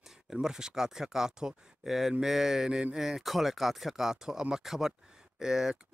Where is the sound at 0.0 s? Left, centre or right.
Centre.